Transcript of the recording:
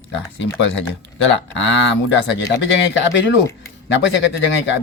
Dah, simple saja. Betul tak? Ha, mudah saja. Tapi jangan ikat habis dulu. Kenapa saya kata jangan ikat habis?